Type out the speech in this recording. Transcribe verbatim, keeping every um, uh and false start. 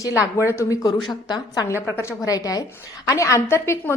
लागवड तुम्ही करू शकता. चांगल्या प्रकारच्या व्हरायटी आहे. आणि आंतरपीक.